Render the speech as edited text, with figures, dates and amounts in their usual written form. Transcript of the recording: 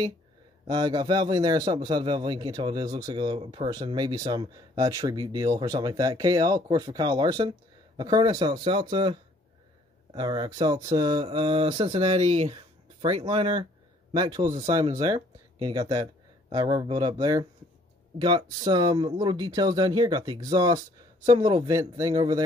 Got Valvoline there, something beside Valvoline, can't tell what it is. Looks like a person, maybe some tribute deal or something like that. KL, of course, for Kyle Larson. Acronis, Axalta, Cincinnati Freightliner, Mac Tools and Simons there. Again, you got that rubber build up there. Got some little details down here. Got the exhaust, some little vent thing over there.